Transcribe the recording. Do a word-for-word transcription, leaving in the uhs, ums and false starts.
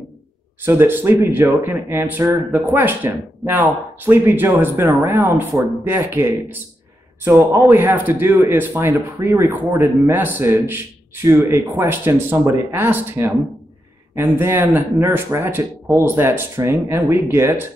so that Sleepy Joe can answer the question. Now, Sleepy Joe has been around for decades. So all we have to do is find a pre-recorded message to a question somebody asked him, and then Nurse Ratched pulls that string and we get